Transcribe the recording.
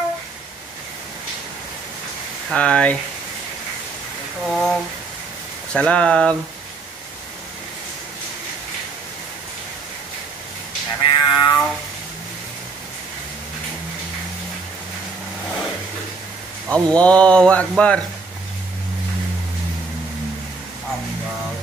Hai. Assalamualaikum. Salam. Allahu Akbar.